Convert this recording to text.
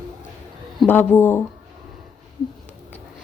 বাবুও।